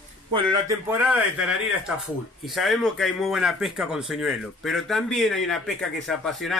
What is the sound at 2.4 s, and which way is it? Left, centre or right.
Speech, centre.